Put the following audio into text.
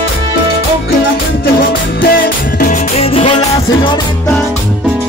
Aunque la gente comente, me dijo la señorita.